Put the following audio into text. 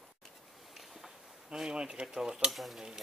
Now you want to get all the studs in the